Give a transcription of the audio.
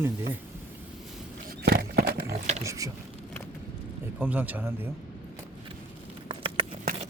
있는데 이거 보십시오. 예, 범상치 않은데요.